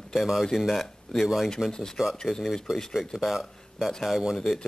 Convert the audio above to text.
Demos in that the arrangements and structures, and he was pretty strict about that's how he wanted it to.